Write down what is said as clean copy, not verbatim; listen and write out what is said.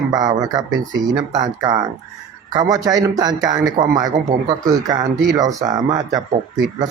Brown นะครับเป็นสีน้ำตาลกลาง คำว่าใช้น้ำตาลกลางในความหมายของผมก็คือการที่เราสามารถจะปกปิดลัก